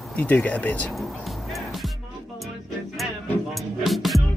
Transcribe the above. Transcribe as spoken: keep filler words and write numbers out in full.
You do get a bit.